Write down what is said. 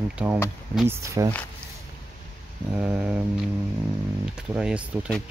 Tą listwę, która jest tutaj.